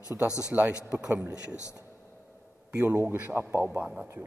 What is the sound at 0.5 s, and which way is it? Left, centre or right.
Speech, right.